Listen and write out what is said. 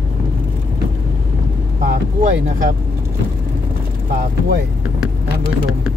ป่ากล้วยนะครับ ป่ากล้วย ท่านผู้ชม